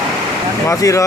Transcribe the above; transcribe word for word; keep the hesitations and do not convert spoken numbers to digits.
Masira.